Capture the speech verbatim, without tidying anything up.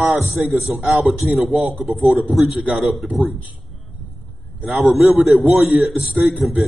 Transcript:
Singing some Albertina Walker before the preacher got up to preach. And I remember that one year at the state convention.